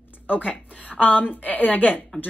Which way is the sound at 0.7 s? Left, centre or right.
Left.